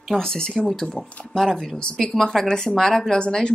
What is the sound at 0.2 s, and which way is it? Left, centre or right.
Speech, centre.